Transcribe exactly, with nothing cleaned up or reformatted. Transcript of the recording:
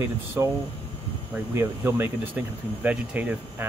Soul. Right? We have, he'll make a distinction between vegetative